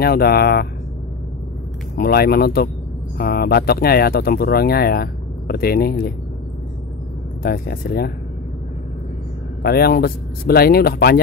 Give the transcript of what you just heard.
Udah mulai menutup batoknya ya, atau tempurungnya ya, seperti ini. Kita hasilnya. Kalau yang sebelah ini udah panjang.